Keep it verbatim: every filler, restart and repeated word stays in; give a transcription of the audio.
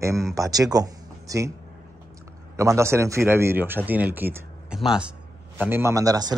En Pacheco, ¿sí? Lo mandó a hacer en fibra de vidrio, ya tiene el kit. Es más, también va a mandar a hacer.